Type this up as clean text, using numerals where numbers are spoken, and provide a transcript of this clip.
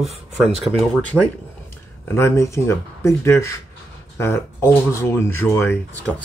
Friends coming over tonight, and I'm making a big dish that all of us will enjoy. It's got